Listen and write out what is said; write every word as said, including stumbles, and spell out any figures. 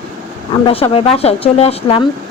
আমরা সবাই বাসায় চলে আসলাম।